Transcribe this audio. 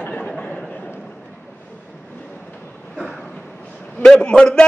બે મળદા.